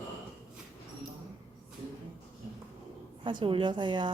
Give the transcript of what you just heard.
다시 올려서요.